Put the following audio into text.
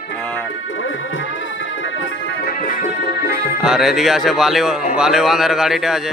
আর এদিকে আছে বালি বাঁধার গাড়িটা আছে।